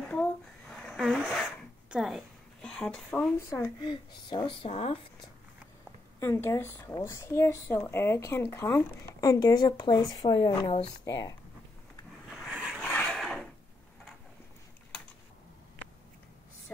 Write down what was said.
And the headphones are so soft, and there's holes here so air can come, and there's a place for your nose there.